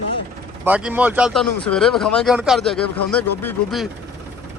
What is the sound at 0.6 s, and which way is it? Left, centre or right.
Speech, centre.